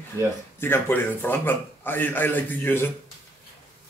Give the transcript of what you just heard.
Yes. You can put it in front, but I like to use it.